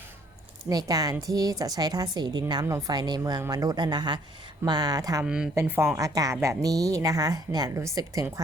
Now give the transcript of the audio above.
ในการที่จะใช้ธาตุสีดินน้ำลมไฟในเมืองมนุษย์นะคะ มาทำเป็นฟองอากาศแบบนี้นะคะเนี่ยรู้สึกถึงความ